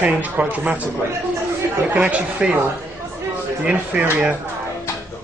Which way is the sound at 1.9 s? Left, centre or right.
Right.